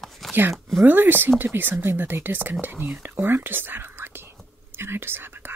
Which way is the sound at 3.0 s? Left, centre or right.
Right.